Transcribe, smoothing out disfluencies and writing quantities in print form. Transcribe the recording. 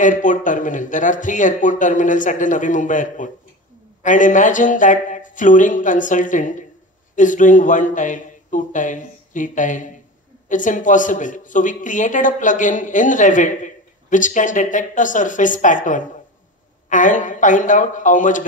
Airport terminal. There are 3 airport terminals at the Navi Mumbai airport. And imagine that flooring consultant is doing 1 tile, 2 tile, 3 tile. It's impossible. So we created a plugin in Revit which can detect a surface pattern and find out how much.